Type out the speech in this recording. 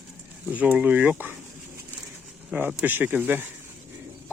Zorluğu yok. Rahat bir şekilde.